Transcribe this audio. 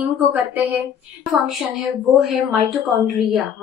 को करते हैं। फंक्शन है वो है माइटोकॉन्ड्रिया।